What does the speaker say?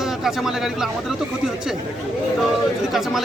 কাঁচামালের গাড়িগুলো আমাদেরও তো ক্ষতি হচ্ছে। তো যদি কাঁচামাল।